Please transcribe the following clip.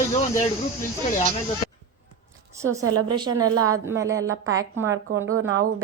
ಒಂದೆರಡು ಗ್ರೂಪ್ ನಿಲ್ಸ್ಕೊಳ್ಳಿ ಆಮೇಲೆ. So celebration ಎಲ್ಲ ಆದಮೇಲೆ ಎಲ್ಲ ಪ್ಯಾಕ್ ಮಾಡಿಕೊಂಡು ನಾವು.